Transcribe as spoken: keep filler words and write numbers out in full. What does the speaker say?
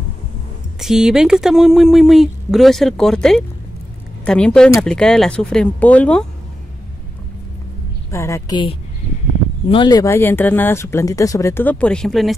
Si ven que está muy, muy, muy, muy grueso el corte, también pueden aplicar el azufre en polvo para que no le vaya a entrar nada a su plantita, sobre todo por ejemplo en este.